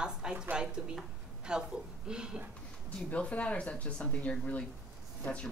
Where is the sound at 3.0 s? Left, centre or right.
Centre.